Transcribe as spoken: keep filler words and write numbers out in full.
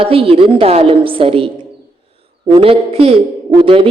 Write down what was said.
இருந்தாலும் சரி, உனக்கு உதவி.